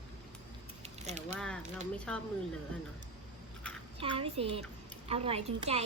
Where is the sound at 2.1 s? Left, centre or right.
Centre.